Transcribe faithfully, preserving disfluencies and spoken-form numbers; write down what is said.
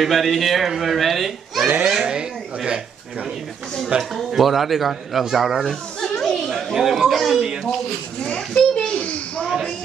Everybody here? Everybody ready? Ready? Okay. Vô đó đi con, lần sau đó đi.